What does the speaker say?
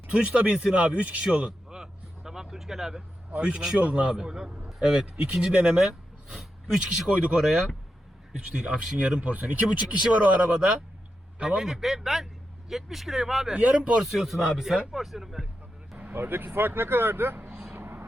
Tunç da binsin abi. 3 kişi olun. Tamam Tunç gel abi. 3 kişi olun abi. Evet, ikinci deneme. 3 kişi koyduk oraya. 3 değil, Afşin yarım porsiyon. 2,5 kişi var o arabada. Tamam mı? Ben 70 kiloyum abi. Yarım porsiyonsun abi sen. Yarım porsiyonum ben. Aradaki fark ne kadardı?